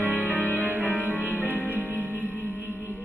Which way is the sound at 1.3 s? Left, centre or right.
Left.